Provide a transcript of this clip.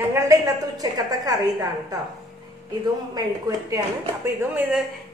ഞങ്ങളുടെ ഇന്നത്തെ ഉച്ചക്കത്തെ കറി ഇതാണ് കേട്ടോ. ഇതും മെഴുക്കുവരട്ടിയാണ്. അപ്പൊ ഇതും ഇത്.